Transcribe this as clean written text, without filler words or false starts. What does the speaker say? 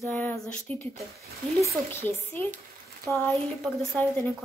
Да ја заштитите или со кеси, па или пак да ставите некоја.